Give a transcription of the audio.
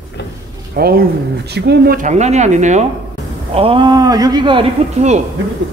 어우, 지금 뭐 장난이 아니네요. 아, 여기가 리프트.